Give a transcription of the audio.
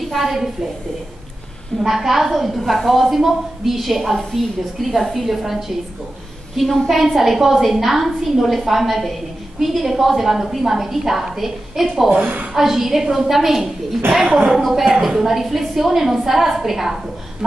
Meditare e riflettere. Non a caso il duca Cosimo dice al figlio, scrive al figlio Francesco: chi non pensa le cose innanzi non le fa mai bene. Quindi le cose vanno prima meditate e poi agire prontamente. Il tempo che uno perde per una riflessione non sarà sprecato, ma